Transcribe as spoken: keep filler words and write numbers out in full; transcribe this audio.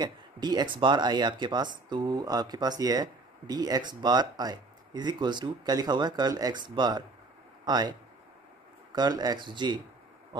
है, D x बार आई आपके पास, तो आपके पास ये है d x bar i is equals to क्या लिखा हुआ है, curl x bar i curl x j।